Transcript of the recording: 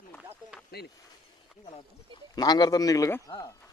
नांगर तर निघलं का?